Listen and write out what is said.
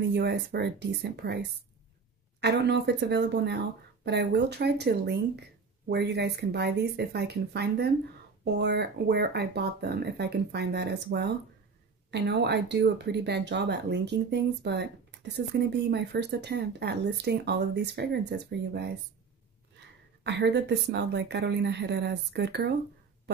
The US for a decent price. I don't know if it's available now, but I will try to link where you guys can buy these if I can find them, or where I bought them if I can find that as well. I know I do a pretty bad job at linking things, but this is going to be my first attempt at listing all of these fragrances for you guys. I heard that this smelled like Carolina Herrera's Good Girl,